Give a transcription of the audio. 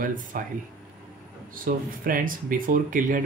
file. So friends, before clear